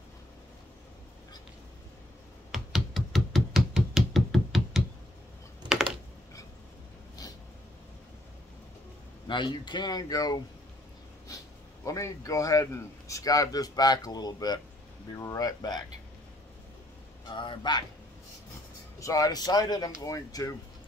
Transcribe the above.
Now you can go, let me go ahead and skive this back a little bit. Be right back. All right, back. So I decided I'm going to